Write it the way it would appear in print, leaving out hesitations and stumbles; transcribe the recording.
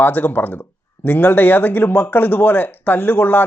വാചകം പറഞ്ഞത്. നിങ്ങളുടെ ഏതെങ്കിലും മക്കൾ ഇതുപോലെ തല്ലുകൊള്ളാൻ.